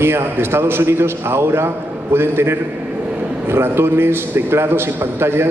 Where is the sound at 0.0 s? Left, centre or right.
Right.